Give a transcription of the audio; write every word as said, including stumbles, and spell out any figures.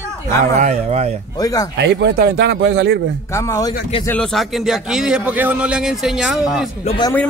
Ah, vaya, vaya. Oiga. Ahí por esta ventana puede salir, ve. Cama, oiga, que se lo saquen de aquí, dije, porque eso no le han enseñado. Ah. Dice. Lo podemos ir.